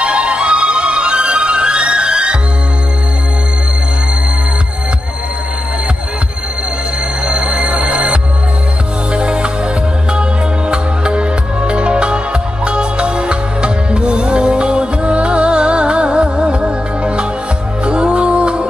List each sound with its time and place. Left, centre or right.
0.0 s music: right
7.2 s music: right
10.7 s music: right